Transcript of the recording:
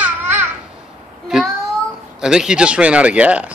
No. I think he just ran out of gas.